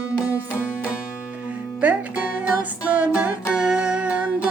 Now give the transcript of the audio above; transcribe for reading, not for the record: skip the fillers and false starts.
Olsaydım belki yaslanırdım.